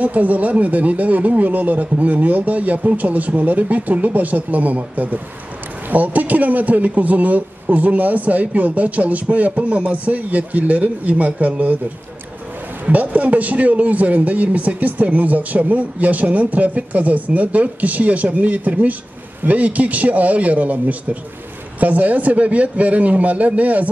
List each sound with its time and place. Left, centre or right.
0.0 s speech: right
12.8 s speech: right